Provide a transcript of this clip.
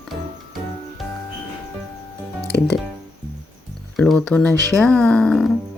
Luto na siya.